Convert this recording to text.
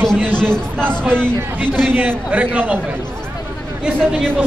Żołnierzy na swojej witrynie reklamowej. Niestety nie.